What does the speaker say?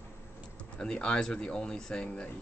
And the eyes are the only thing that you